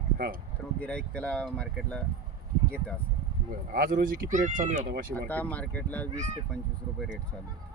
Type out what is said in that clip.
तर मग गिराईक त्याला मार्केटला घेतं असं. बरं, आज रोजी किती रेट चालू आहे आता वाशी आता मार्केट? मार्केटला 20 ते 25 रुपये रेट चालू आहे.